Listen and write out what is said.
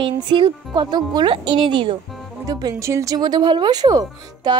Pencil কতকগুলো এনে দিল। তুমি তো পেন্সিল চিবোতে ভালোবাসো, তাই।